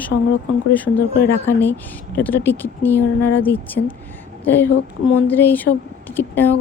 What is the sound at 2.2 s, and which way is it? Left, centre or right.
A woman's voice, centre.